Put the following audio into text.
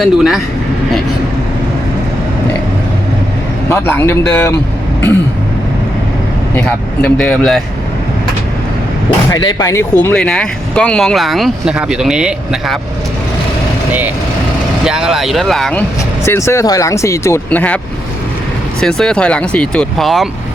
อนๆดูนะ นี่ นี่ น็อตหลังเดิมๆ นี่ครับเดิมๆเลย โอ้ใครได้ไปนี่คุ้มเลยนะ กล้องมองหลังนะครับ อยู่ตรงนี้นะครับ นี่ ยางอะไหล่อยู่ด้านหลัง เซ็นเซอร์ถอยหลัง 4 จุดนะครับ เซ็นเซอร์ถอยหลัง 4 จุดพร้อม